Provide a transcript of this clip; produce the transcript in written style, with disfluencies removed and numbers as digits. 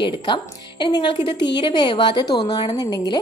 എടുക്കാം. ഇനി നിങ്ങൾക്കിത് തീരെ വേവാതെ തോന്നുകയാണെന്നുണ്ടെങ്കിൽ